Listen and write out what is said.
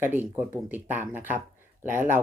ระดิ่งกดปุ่มติดตามนะครับ และเรา